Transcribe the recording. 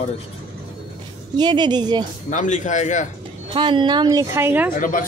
ये दे दीजिए। नाम लिखाएगा? हाँ, नाम लिखाएगा।